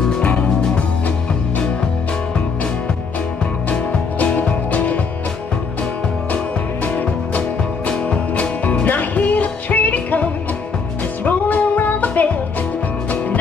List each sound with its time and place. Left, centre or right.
0.2 s music: left
4.2 s music: left
6.3 s music: left
11.2 s music: left